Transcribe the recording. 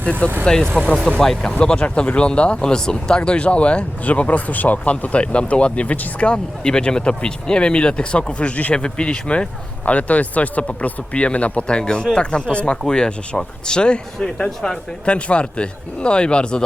To tutaj jest po prostu bajka. Zobacz, jak to wygląda. One są tak dojrzałe, że po prostu szok. Pan tutaj nam to ładnie wyciska i będziemy to pić. Nie wiem, ile tych soków już dzisiaj wypiliśmy, ale to jest coś, co po prostu pijemy na potęgę. Tak nam to smakuje, że szok. Trzy? Trzy, ten czwarty. Ten czwarty. No i bardzo dobrze.